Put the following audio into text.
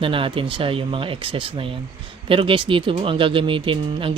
Na natin siya yung mga excess na yan. Pero guys, dito po ang gagamitin, ang